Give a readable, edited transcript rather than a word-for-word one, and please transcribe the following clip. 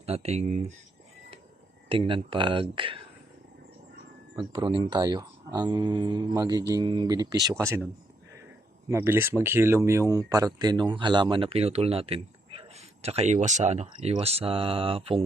Nating tingnan pag mag-pruning tayo. Ang magiging benepisyo kasi nun, mabilis maghilom yung parte ng halaman na pinutol natin. Tsaka iwas sa.